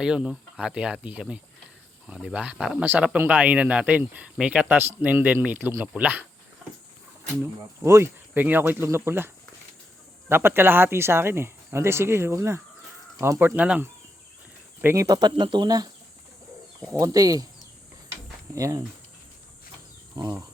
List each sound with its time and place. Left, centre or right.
0.0 s speech: centre
7.9 s speech: right
8.3 s speech: right
13.6 s speech: centre
14.9 s speech: right
16.9 s speech: right
18.5 s speech: right
20.2 s speech: right